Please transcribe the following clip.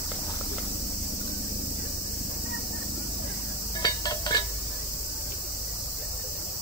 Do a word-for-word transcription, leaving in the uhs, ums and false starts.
(no speech)